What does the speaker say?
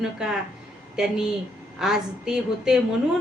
नका. त्यांनी आज ते होते म्हणून.